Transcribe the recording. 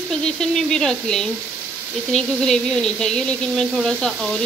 Position में भी रख लें, इतनी को ग्रेवी होनी चाहिए, लेकिन मैं थोड़ा सा और।